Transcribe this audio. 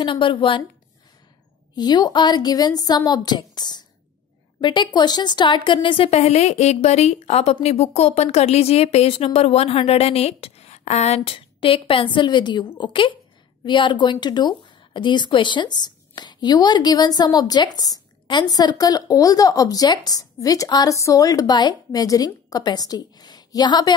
Number 1, you are given some objects. बेटे question start करने से पहले एक बारी आप अपनी बुक को ओपन कर लीजिए, page number 108, and take pencil with you. Okay, we are going to do these questions. You are given some objects and circle all the objects which are sold by measuring capacity. यहाँ पे।